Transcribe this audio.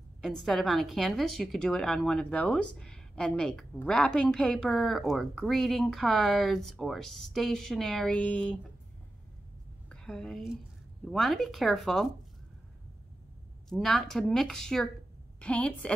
Instead of on a canvas, you could do it on one of those and make wrapping paper or greeting cards or stationery. Okay, you want to be careful not to mix your paints.